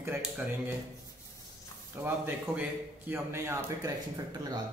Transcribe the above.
Correct करेंगे। तो आप देखोगे कि हमने यहाँ पे करेक्शन फैक्टर लगा।